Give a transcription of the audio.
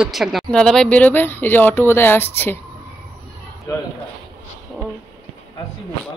হচ্ছে একদম। দাদাভাই বেরোবে, এই যে অটো বোধহয় আসছে।